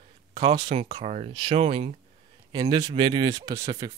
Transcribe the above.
custom card showing, and this video is specific.